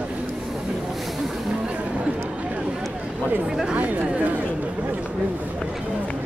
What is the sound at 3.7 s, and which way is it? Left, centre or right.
Speech, right.